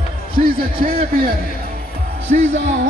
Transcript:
She's a champion. She's a